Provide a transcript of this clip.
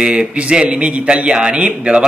Piselli medi italiani della